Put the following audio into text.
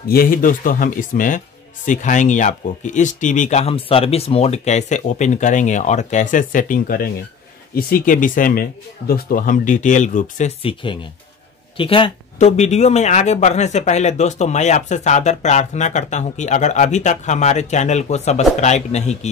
यही दोस्तों हम इसमें सिखाएंगे आपको कि इस टीवी का हम सर्विस मोड कैसे ओपन करेंगे और कैसे सेटिंग करेंगे, इसी के विषय में दोस्तों हम डिटेल रूप से सीखेंगे। ठीक है, तो वीडियो में आगे बढ़ने से पहले दोस्तों मैं आपसे सादर प्रार्थना करता हूं कि अगर अभी तक हमारे चैनल को सब्सक्राइब नहीं किए।